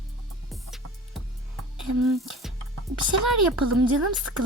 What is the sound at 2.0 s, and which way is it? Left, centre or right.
Music, centre.